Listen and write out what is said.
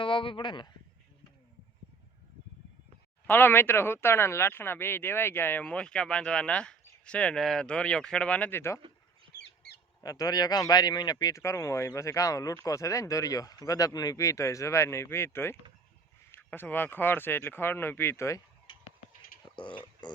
વાવવી પડે ને. હાલો મિત્રો, હુતરણા ને લાઠણા બે દેવાઈ ગયા. એ મોસકા બાંધવાના છે ને ધોરિયો ખેડવા નથી તો ધોરિયો કામ 12 મહિને પીત કરવું હોય, પછી કામ લૂટકો થઈ જાય ને ધોરિયો. ગદપની પીત હોય, જવારની પીત હોય, પછી ખડ છે એટલે ખડનું પીત હોય.